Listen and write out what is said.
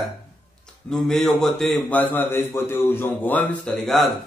No meio eu botei, mais uma vez, botei o João Gomes, tá ligado?